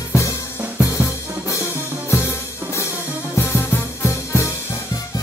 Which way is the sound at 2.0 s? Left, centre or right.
Left.